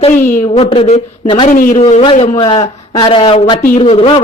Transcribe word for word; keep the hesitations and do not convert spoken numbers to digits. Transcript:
ஓட்டுறது? இந்த மாதிரி நீ இருபது ரூபா எம், அ, வட்டி இருபது ரூபா.